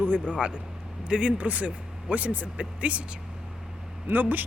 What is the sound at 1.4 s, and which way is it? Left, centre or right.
Speech, right.